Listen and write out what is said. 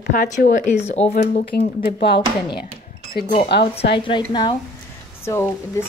Patio is overlooking the balcony. If we go outside right now, so this